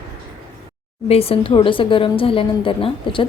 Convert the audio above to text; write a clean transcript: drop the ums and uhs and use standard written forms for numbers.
बेसन थोडंसं गरम झाल्यानंतर ना त्याच्यात.